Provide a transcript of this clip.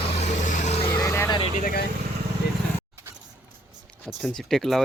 Heroine आहे ना ready, तर काय. हातांची टेक लावा.